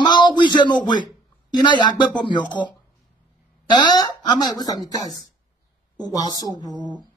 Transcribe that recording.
Ma ọ wẹ iye ne owe, I na ya gbe ebo miẹn ọkhọ. A ma wẹ sanitize. Uwa so wu.